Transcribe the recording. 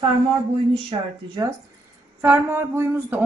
Fermuar boyunu işaretleyeceğiz. Fermuar boyumuz da